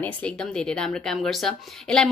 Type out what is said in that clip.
यसले एकदम धेरै राम्रो काम गर्छ। यसलाई।